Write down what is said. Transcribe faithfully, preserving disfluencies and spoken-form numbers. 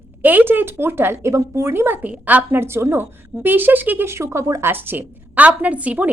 Eight eight portal এবং পূর্ণিমাতে আপনার জন্য বিশেষ কি কি সুখবর আসছে আপনার জীবনে।